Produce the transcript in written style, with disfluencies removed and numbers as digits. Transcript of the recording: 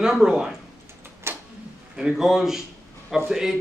Number line. And it goes up to 8.